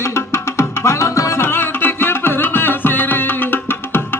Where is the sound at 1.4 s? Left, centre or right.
Left.